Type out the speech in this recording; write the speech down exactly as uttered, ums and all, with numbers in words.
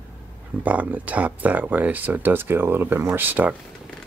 From bottom to top that way, so it does get a little bit more stuck.